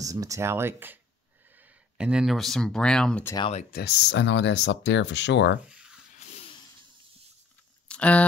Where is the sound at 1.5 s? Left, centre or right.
Right.